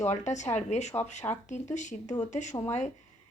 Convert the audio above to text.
জলটা ছাড়বে, সব শাক কিন্তু সিদ্ধ হতে সময়।